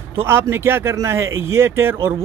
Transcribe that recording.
तो आपने क्या करना है, ये टायर और।